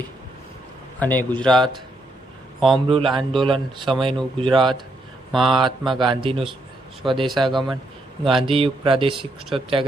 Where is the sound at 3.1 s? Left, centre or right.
Centre.